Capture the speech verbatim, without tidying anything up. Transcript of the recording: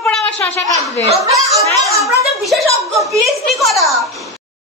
আবার শশা কাটবে। আমরা আমরা আমরা যে বিশেষজ্ঞ, পিএইচডি করা।